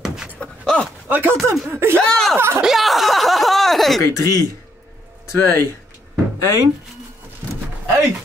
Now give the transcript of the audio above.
Oh, ik had hem! Ja! Ja! Oké, 3, 2, 1. Hey!